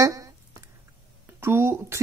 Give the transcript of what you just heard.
2 3।